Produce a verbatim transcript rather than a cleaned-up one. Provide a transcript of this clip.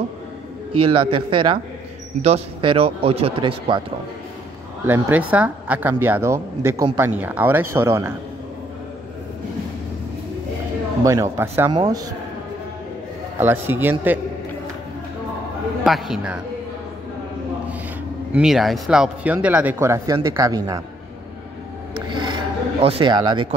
Y la tercera dos cero ocho tres cuatro. La empresa ha cambiado de compañía, ahora es Orona. Bueno, pasamos a la siguiente página. Mira, es la opción de la decoración de cabina. O sea, la decoración.